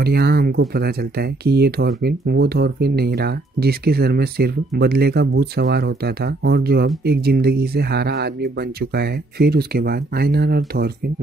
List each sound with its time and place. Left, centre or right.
0.0 s speech: right